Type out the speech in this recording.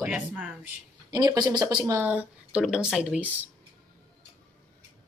Yes, ma'am. Ang hirap kasi, masarap kasi matulog ng sideways.